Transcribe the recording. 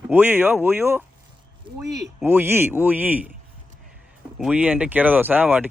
ఊయియో ఊయు ఊయి ఊయి ఊయి అంటే కీరదోస. వాటి.